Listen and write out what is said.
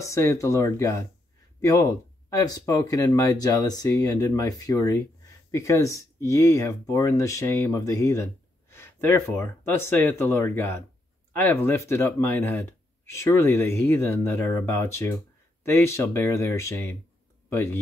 Saith the Lord God, Behold, I have spoken in my jealousy and in my fury, because ye have borne the shame of the heathen. Therefore, thus saith the Lord God, I have lifted up mine head. Surely the heathen that are about you, they shall bear their shame. But